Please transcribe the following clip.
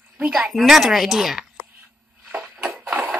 We got another idea.